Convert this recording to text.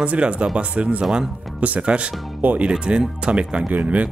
Biraz daha bastırdığınız zaman bu sefer o iletinin tam ekran görünümü.